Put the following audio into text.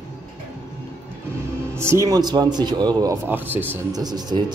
27 Euro auf 80 Cent, das ist der Hit.